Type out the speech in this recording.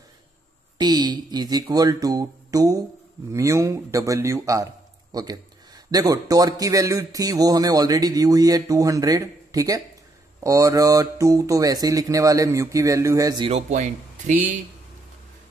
T is equal to 2 mu W R. Okay, देखो torque की value थी वो हमें ऑलरेडी दी हुई है 200, ठीक है, और 2 तो वैसे ही लिखने वाले, म्यू की वैल्यू है 0.3।